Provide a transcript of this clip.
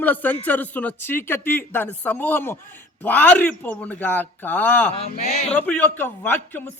సంచరిస్తున్న చీకటి దాని సమూహము పారిపోవునుగాక. ప్రభు యొక్క వాక్యము.